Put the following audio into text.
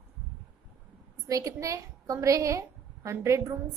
इसमें कितने कमरे हैं? 100 रूम्स।